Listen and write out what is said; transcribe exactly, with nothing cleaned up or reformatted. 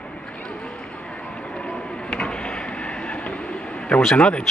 There was another